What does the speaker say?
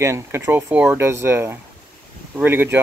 Again, Control4 does a really good job.